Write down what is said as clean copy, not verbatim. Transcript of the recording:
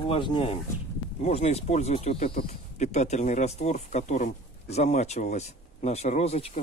Увлажняем. Можно использовать вот этот питательный раствор, в котором замачивалась наша розочка.